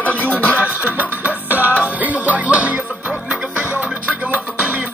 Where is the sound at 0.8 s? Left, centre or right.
Right.